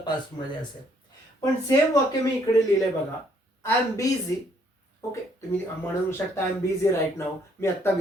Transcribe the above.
पास्टमध्ये असेल. पण सेम वाक्य मी इकडे लिहिलंय बघा, I am busy. Okay, तुम्ही म्हणू शकता, "I am busy right now." मी आत्ता.